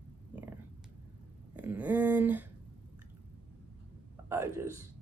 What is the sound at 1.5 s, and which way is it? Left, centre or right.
Speech, centre.